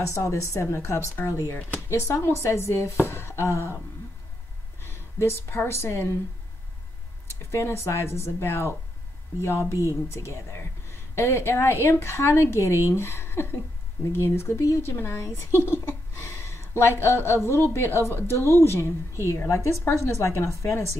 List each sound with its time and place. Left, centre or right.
0.0 s a woman's voice: left
3.1 s a sound: left
4.8 s speech: left
7.5 s a woman's voice: left
15.2 s a sound: left
17.0 s a woman's voice: left